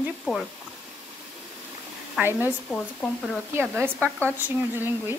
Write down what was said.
De porco. Aí meu esposo comprou aqui, ó, dois pacotinhos de linguiça.